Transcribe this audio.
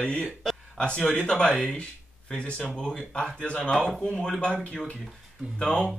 Aí, a senhorita Baez fez esse hambúrguer artesanal com molho barbecue aqui. Então,